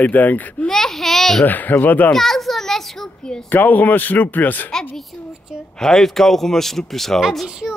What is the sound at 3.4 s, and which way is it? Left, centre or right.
Speech, left.